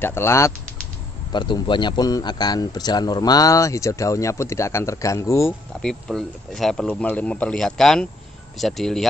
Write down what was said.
Tidak telat, pertumbuhannya pun akan berjalan normal, hijau daunnya pun tidak akan terganggu. Tapi saya perlu memperlihatkan, bisa dilihat.